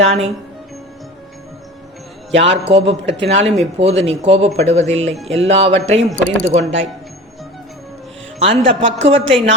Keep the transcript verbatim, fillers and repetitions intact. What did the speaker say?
தானே? யார் கோபப்படுத்தினாலும் இப்போது நீ கோபப்படுவதில்லை. எல்லாவற்றையும் புரிந்து கொண்டாய். அந்த பக்குவத்தை.